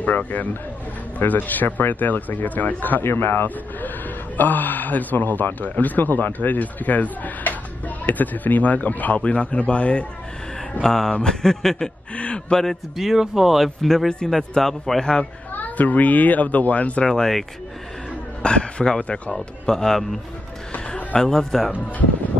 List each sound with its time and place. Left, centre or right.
0.0 s speech: left
3.0 s a man's voice: left
10.8 s a man's voice: centre
12.2 s a sound: left
12.9 s speech: centre
15.5 s speech: left
17.0 s a man's voice: centre
18.4 s speech: centre
19.3 s a man's voice: centre